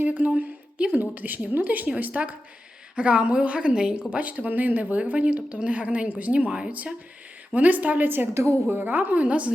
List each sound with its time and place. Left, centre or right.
0.0 s a woman's voice: right; by 4.0 s centre
4.1 s a woman's voice: right
8.3 s a woman's voice: right
8.7 s a woman's voice: right